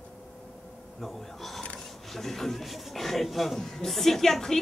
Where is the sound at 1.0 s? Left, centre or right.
Centre.